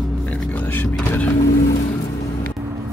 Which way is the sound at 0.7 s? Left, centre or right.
Left.